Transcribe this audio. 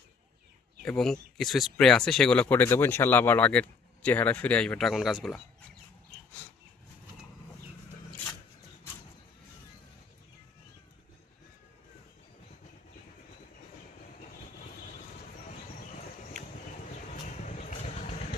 এবং কিছু স্প্রে আছে সেগুলো করে দেবো ইনশাল্লাহ, আবার আগের চেহারা ফিরে আসবে ড্রাগন গাছগুলো।